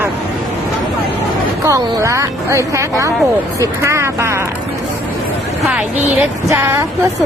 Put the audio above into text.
ก กล่องละ เอ้ยแพ็คละ65 บาท ขายดีนะจ๊ะเพื่อสุ